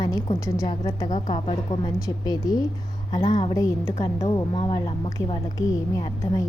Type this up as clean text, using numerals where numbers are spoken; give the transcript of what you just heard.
అని కొంచెం జాగ్రత్తగా కాపాడుకోమని చెప్పేది. అలా ఆవిడ ఎందుకందో ఉమా వాళ్ళ అమ్మకి వాళ్ళకి ఏమీ అర్థమయ్యేది.